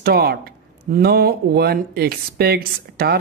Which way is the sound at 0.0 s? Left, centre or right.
Right.